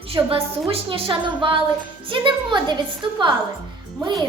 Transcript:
Щоб вас учні шанували, всі невгоди відступали. Ми.